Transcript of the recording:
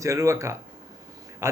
చెరువక.